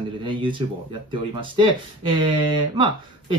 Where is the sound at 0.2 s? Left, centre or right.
Centre.